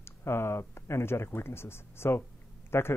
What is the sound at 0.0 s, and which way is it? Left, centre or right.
Speech, left.